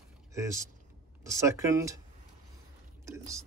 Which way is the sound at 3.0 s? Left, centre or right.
Centre.